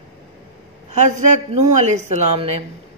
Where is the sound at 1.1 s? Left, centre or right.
Right.